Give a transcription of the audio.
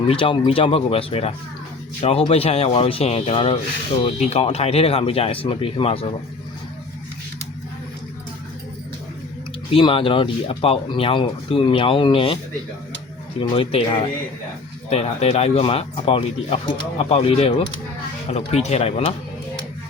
မီးချောင်းဘက်ကိုပဲဆွဲတာ။ကျွန်တော်ဟိုဘက်ခြမ်းရောက်သွားလို့ရှိရင်ကျွန်တော်တို့ဟိုဒီကောင်အထိုင်ထဲတဲ့ခါမျိုးကျရင်အဆင်မပြေဖြစ်မှာဆိုတော့ပြီးမှကျွန်တော်တို့ဒီအပေါက်အမြောင်းကိုသူ့အမြောင်းနဲ့ဒီလိုမျိုးတည်ထားလိုက်တည်ထားပြီးတော့မှအပေါက်လေးဒီအပေါက်လေးတဲ့ကိုအဲ့လိုဖိထည့်လိုက်ပေါ့နော်။